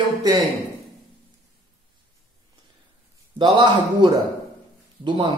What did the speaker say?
Eu tenho da largura do